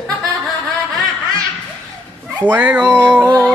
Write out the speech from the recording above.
¡Fuego!